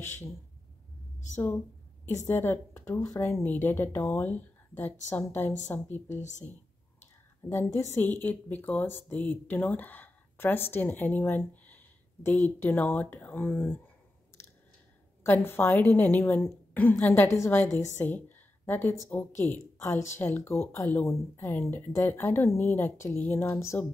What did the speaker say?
So, is there a true friend needed at all? That sometimes some people say. And then they say it because they do not trust in anyone, they do not confide in anyone, and that is why they say that it's okay, I shall go alone, and that I don't need actually, I'm so